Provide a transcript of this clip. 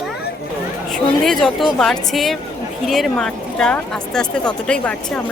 সন্ধে যত বাড়ছে ভিড়ের মাত্রা আস্তে আস্তে ততটাই বাড়ছে। আমরা।